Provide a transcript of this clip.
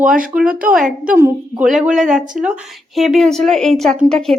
কোয়াশগুলো তো একদম গলে গলে যাচ্ছিলো, হেভি হয়েছিলো এই চাটনিটা খেতে।